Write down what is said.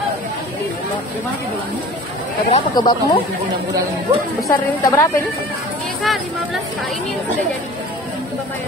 Berapa kebabmu? Besar ini, tak berapa ini? Iya, Kak, 15, Kak. Ini yang sudah jadi. Kebab ayam.